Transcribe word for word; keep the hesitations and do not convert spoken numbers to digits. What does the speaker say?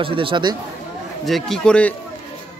সাথে যে কি করে।